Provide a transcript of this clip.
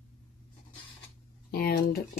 And